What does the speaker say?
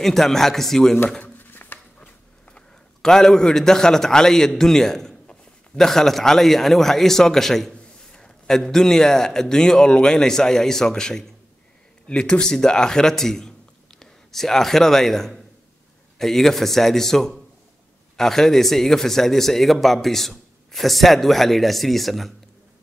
Intaa maxaa kasii weyn marka? Qaala wuxuu yidhi: dakhalat calaya addunya, dakhalat calaya, ani waxaa ii soo gashay addunyaa, adduunyo oo lugeynaysa ayaa ii soo gashay, litufsida aakhiratii, si aakhiradayda ay iga fasaadiso, aakhiradaysa iga fasaadiso, ay iga baabi'iso. Fasaad waxaa la yidhaha sidiisa dhan.